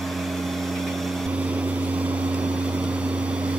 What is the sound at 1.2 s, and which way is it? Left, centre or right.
Vehicle, centre.